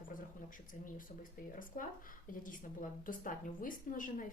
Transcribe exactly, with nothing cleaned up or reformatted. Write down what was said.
В розрахунок, що це мій особистий розклад. Я дійсно була достатньо виснажена.